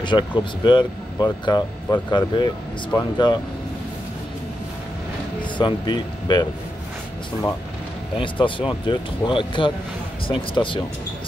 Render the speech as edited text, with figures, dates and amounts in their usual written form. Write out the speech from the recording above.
Jakobsberg, Barkarby, Spånga, Sundbyberg. اسمها une station، 2، 3، 4، 5 stations.